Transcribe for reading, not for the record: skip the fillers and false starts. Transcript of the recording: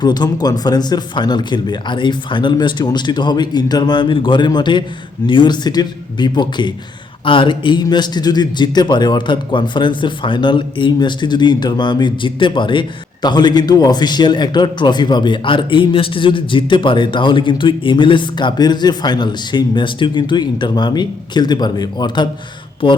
প্রথম কনফারেন্সের ফাইনাল খেলবে। আর এই ফাইনাল ম্যাচটি অনুষ্ঠিত হবে ইন্টার মায়ামির ঘরের মাঠে নিউ ইয়র্ক সিটির বিপক্ষে। আর এই ম্যাচটি যদি জিততে পারে, অর্থাৎ কনফারেন্সের ফাইনাল এই ম্যাচটি যদি ইন্টার মায়ামি জিততে পারে, তাহলে কিন্তু অফিসিয়াল একটা ট্রফি পাবে। আর এই ম্যাচটি যদি জিততে পারে, তাহলে কিন্তু এমএলএস কাপের যে ফাইনাল, সেই ম্যাচটিও কিন্তু ইন্টার মায়ামি খেলতে পারবে। অর্থাৎ।